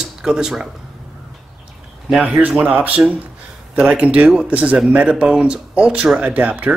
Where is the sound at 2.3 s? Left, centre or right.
Right.